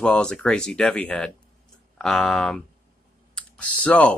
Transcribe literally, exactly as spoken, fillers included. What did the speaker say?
Well as a crazy Devi head. Um, so.